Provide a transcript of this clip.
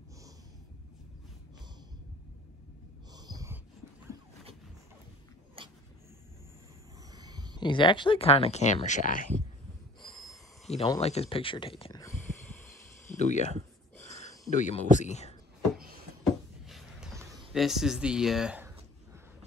He's actually kind of camera shy. He don't like his picture taken. Do ya? Do ya, Moosey? This is the